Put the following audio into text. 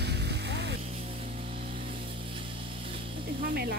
Ho me lawm.